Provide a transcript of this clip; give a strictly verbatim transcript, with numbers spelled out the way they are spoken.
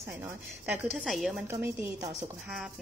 ใส่น้อย แต่คือถ้าใส่เยอะมันก็ไม่ดีต่อสุขภาพ